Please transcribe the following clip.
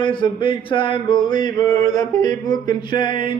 Is a big time believer that people can change.